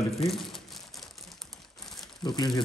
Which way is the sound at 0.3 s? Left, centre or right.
Centre.